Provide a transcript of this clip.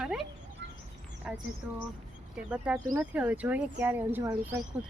અરે, આજે તો તે બતાતું નથી. હવે જોઈએ ક્યારે અંજવાળું સરખું.